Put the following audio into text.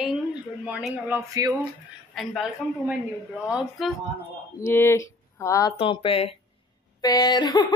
Good morning all of you and welcome to my new blog. ये हाथों पे, पैरों।